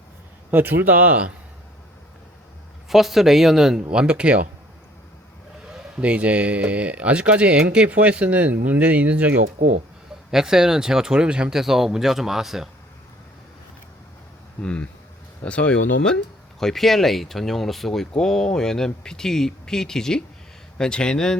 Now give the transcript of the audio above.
둘 다 first layer는 완벽해요. 근데 이제 아직까지 MK4S는 문제 있는 적이 없고 XL은 제가 조립을 잘못해서 문제가 좀 많았어요. 그래서 요 놈은 거의 PLA 전용으로 쓰고 있고 얘는 PETG, 쟤는.